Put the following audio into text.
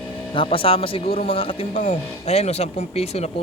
Napasama siguro mga katimbang oh. Ayan oh, 10 piso na.